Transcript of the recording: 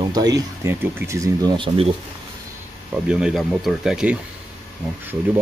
Então tá aí, tem aqui o kitzinho do nosso amigo Fabiano aí da Motortech aí. Ó, show de bola.